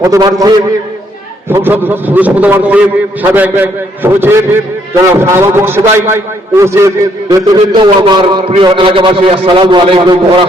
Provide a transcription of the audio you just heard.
পদপ্রার্থী, সংসদ সদস্য পদপ্রার্থী, সাবেক সচিব জনাব শাহ আলম বক্সি ভাই, উপস্থিত নেতৃবৃন্দ ও আমার প্রিয় এলাকাবাসী, আসসালামু আলাইকুম।